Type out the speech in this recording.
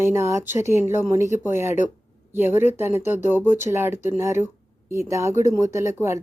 ఆశ్చర్యంలో మునిగిపోయాడు. ఎవరు తనతో దోబూచులాడుతున్నారు? ఈ దాగుడు మూతలకు